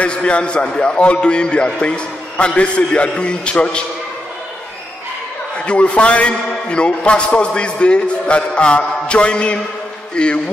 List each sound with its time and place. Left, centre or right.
0.0 s a man's voice: left
5.7 s a man's voice: left